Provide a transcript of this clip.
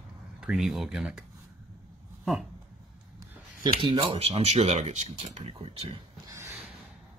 Pretty neat little gimmick. Huh. $15. I'm sure that'll get scooped up pretty quick, too.